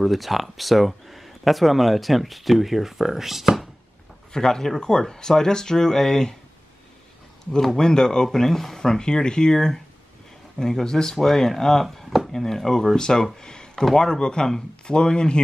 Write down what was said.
The top. So that's what I'm going to attempt to do here first. Forgot to hit record. So I just drew a little window opening from here to here, and it goes this way and up and then over. So the water will come flowing in here.